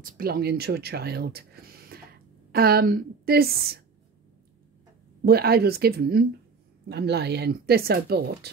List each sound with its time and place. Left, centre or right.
0.0 s speech: right
5.2 s speech: right